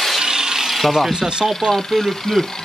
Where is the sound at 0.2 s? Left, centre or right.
Centre.